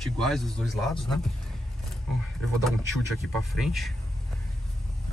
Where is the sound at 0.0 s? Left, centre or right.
Centre.